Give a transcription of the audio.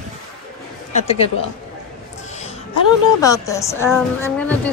At the Goodwill. I don't know about this. I'm gonna do